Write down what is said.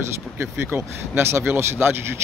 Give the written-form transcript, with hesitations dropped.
Porque ficam nessa velocidade de